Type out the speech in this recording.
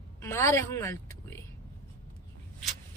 મારે શું હાલતું હોય?